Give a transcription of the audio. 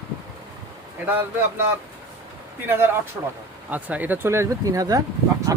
এটা আসবে আপনার 3800 টাকা। আচ্ছা, এটা চলে আসবে 3000 800।